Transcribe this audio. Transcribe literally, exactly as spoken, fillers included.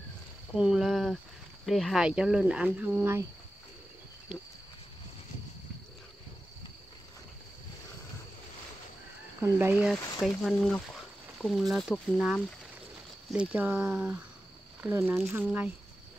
Cũng là để hái cho lợn ăn hàng ngày. Còn đây cây hoàn ngọc cũng là thuốc nam để cho lợn ăn hàng ngày.